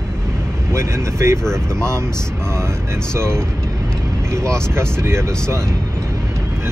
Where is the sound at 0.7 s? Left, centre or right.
Right.